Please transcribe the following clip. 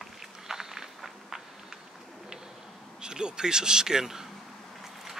It's a little piece of skin.